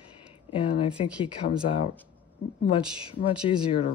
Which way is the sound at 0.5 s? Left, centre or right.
Centre.